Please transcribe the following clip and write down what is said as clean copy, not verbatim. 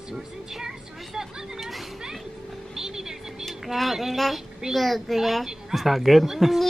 Is that good?